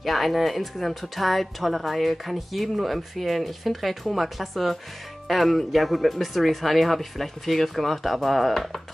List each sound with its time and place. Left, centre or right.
0.0 s speech: centre